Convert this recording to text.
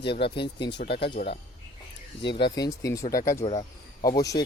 Zebra Finch 300 টাকা জোড়া, zebra Finch 300 টাকা জোড়া। অবশ্যই।